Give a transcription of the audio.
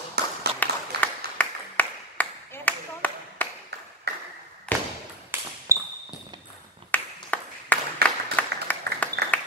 Eriksson.